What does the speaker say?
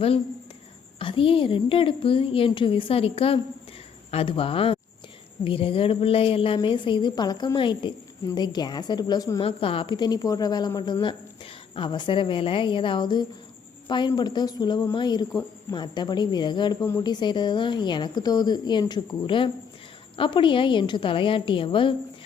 அது ஏன் ரெண்டு அடுப்பு என்று விசாரிக்க, அதுவா, விறகு அடுப்பில் எல்லாமே செய்து பழக்கமாயிட்டு. இந்த கேஸ் அடுப்பில் சும்மா காப்பி தண்ணி போடுற வேலை மட்டும்தான். அவசர வேலை ஏதாவது பயன்படுத்த சுலபமாக இருக்கும். மற்றபடி விறகு அடுப்பை மூட்டி செய்கிறது தான் எனக்கு தோது என்று கூற, அப்படியா என்று தலையாட்டியவள்.